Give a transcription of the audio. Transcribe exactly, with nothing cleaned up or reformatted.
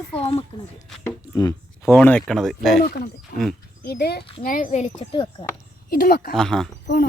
Phone വെക്കണത്. ഉം. Phone വെക്കണത് അല്ലേ? ഫോൺ വെക്കണത്. ഉം. ഇത് ഇങ്ങനെ വലിച്ചിട്ട് വെക്കുക. ഇതും വെക്കാം. ആഹാ. ഫോൺ.